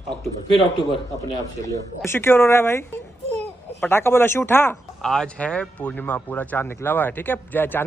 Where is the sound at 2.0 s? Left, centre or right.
Centre.